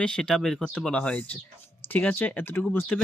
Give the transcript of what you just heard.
সেটা বের করতে বলা হয়েছে। ঠিক আছে, এতটুকু বুঝতে।